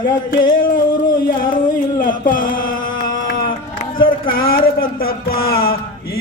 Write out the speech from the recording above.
ಕೇಳವರು ಯಾರು ಇಲ್ಲಪ್ಪ. ಸರ್ಕಾರ ಬಂತಪ್ಪ.